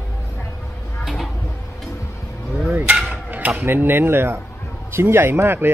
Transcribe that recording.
เฮ้ย ตับเน้นๆเลยอ่ะ ชิ้นใหญ่มากเลย